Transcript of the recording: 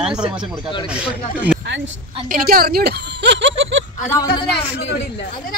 എനിക്ക് അറിഞ്ഞൂടാ.